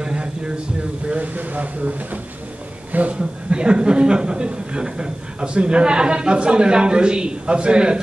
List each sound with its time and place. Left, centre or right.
0.0 s a sound: right
1.2 s speech: right
3.2 s speech: right